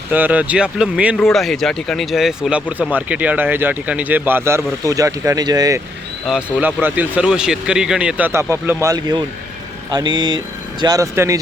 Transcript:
तर जे आपलं मेन रोड आहे, ज्या ठिकाणी जे आहे सोलापूरचं मार्केट यार्ड आहे, ज्या ठिकाणी जे बाजार भरतो, ज्या ठिकाणी जे आहे सोलापुरातील सर्व शेतकरीगण येतात आपापलं माल घेऊन आणि ज्या रस्त्याने.